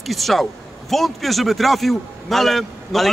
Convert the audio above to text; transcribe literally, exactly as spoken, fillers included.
Strzał. Wątpię, żeby trafił, no ale... No, Ale.